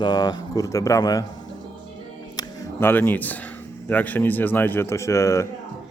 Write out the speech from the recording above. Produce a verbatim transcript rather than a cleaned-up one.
Za kurde bramę. No ale nic. Jak się nic nie znajdzie, to się.